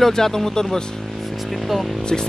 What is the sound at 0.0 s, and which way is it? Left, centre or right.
Speech, centre.